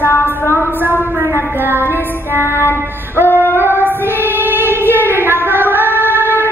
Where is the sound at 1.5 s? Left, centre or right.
Right.